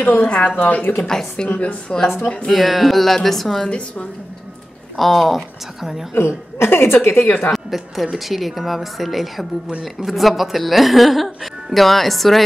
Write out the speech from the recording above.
You don't have, you can pass. I think this one. Last one? Yeah. ولا this one. This one. آه، 잠깐만요. It's okay. Take your time. بتشيل يا جماعة بس الحبوب بتظبط جماعة الصورة.